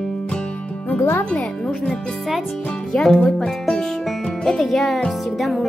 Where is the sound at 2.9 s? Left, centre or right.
Centre.